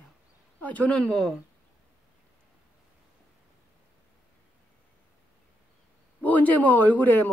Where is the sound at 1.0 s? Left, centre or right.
Centre.